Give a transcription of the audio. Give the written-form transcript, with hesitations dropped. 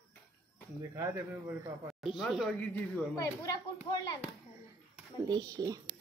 दिखा दे अपने बड़े पापा। ना तो गिर जी भी। पूरा कुल फोड़ लेना। देखिए।